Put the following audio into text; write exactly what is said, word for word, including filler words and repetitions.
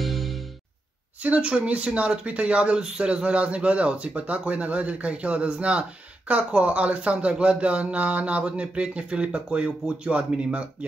Sinoć u emisiju Narod pita javljali su se raznorazni gledaoci, pa tako jedna gledateljka je htjela da zna kako Aleksandar gleda na navodne prijetnje Filipa koje je uputio adminima.